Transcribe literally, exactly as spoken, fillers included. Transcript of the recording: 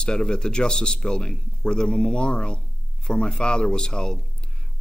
Instead of at the Justice Building, where the memorial for my father was held.